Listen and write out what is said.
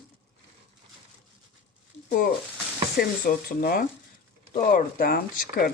Bu semizotunu doğrudan çıkarıp.